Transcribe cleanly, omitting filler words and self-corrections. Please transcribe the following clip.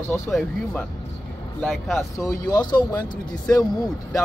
Was also a human like us. So you also went through the same mood that.